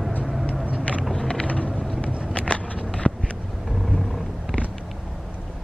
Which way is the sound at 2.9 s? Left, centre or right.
Left.